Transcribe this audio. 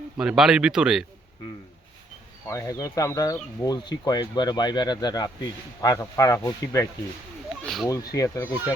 মানে বাড়ির ভিতরে? হুম। হয়, হ্যাঁ, তো আমরা বলছি কয়েকবার, ভাই বেড়াদার আপনি পাড়াপড়শি বেশি বলছি, এত কইছে।